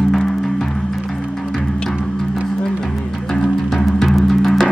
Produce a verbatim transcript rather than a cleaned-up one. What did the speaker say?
Mamma mia.